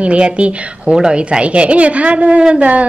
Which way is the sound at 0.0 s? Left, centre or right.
Right.